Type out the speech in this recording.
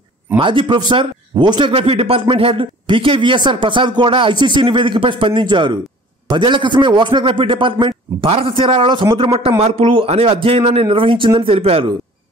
మాజీ professor, oceanography department head PKVSR Prasad కూడా ICC నివేదికపై స్పందించారు. 10 ఏళ్ల క్రితమే ఓషనోగ్రఫీ డిపార్ట్మెంట్ భారత తీరాలలో సముద్రమట్టం మార్పులు అనే అధ్యయనాన్ని నిర్వహించిందని తెలిపారు.